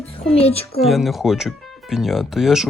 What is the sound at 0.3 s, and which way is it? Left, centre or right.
Speech, centre.